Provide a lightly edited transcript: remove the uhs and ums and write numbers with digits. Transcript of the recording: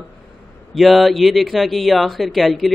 या ये देखना कि ये आखिर कैलकुलेट।